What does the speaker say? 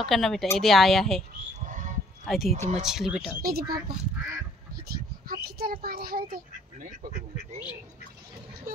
करना बेटा, ये दे आया है। आधी आधी मछली बेटा। ये दे पापा, ये दे, आपकी तरफ आ रहा है, दे। नहीं पकड़ूंगा तो।